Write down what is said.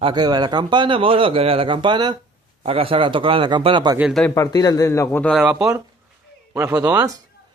Acá iba la campana, Mauro, acá iba la campana. Acá ya tocaban la campana para que el tren partiera, el tren locomotora de vapor. Una foto más.